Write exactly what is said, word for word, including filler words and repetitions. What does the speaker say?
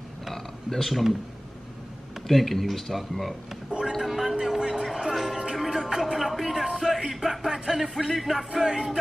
Uh, that's what I'm thinking he was talking about. All of them man, they're way too thirsty. Give me the drop and I'll be there thirty. Back by ten if we leave nine thirty.